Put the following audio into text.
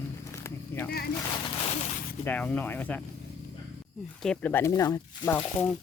นี่พี่น้อง ที่ได้ออกหน่อยว่าซะ เก็บเลยบัดนี้พี่น้องเบาคง